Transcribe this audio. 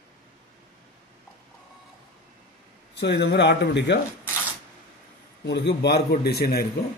So இந்த மாதிரி ஆட்டோமேட்டிக்காக உங்களுக்கு பார்கோட் டிசைன் ஆகிருக்கும்.